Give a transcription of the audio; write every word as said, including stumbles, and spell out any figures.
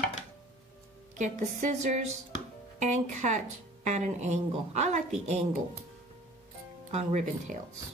Get the scissors and cut at an angle. I like the angle on ribbon tails.